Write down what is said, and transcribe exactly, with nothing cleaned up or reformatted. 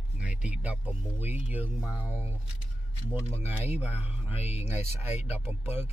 ថ្ងៃទីដប់ប្រាំមួយយើងមកមុនមួយថ្ងៃបាទហើយថ្ងៃស្អែកដប់ប្រាំពីរ។